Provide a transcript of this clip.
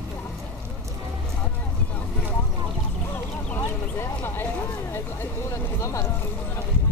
Also einen Monat im Sommer, das.